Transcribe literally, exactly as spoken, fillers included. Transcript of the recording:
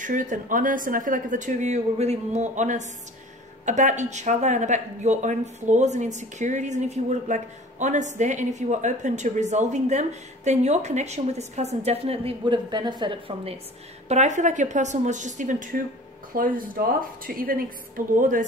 Truth and honest. And I feel like if the two of you were really more honest about each other and about your own flaws and insecurities, and if you were like honest there and if you were open to resolving them, then your connection with this person definitely would have benefited from this. But I feel like your person was just even too closed off to even explore those.